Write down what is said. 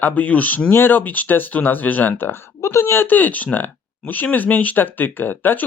Aby już nie robić testu na zwierzętach, bo to nieetyczne. Musimy zmienić taktykę, dać.